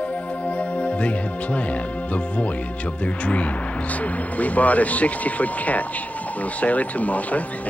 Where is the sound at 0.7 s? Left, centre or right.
Left.